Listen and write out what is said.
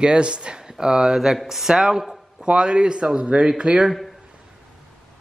Guest, the sound quality sounds very clear.